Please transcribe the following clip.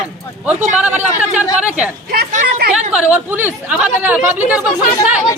ওরকম বাড়াবাড়ি অত্যাচার করে কেন? কেন করে? ওর পুলিশ আমাদের পাবলিকের উপর পুলিশ নাই।